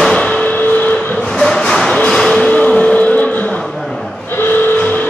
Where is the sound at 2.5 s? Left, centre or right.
Left.